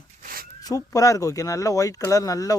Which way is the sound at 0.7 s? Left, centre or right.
Left.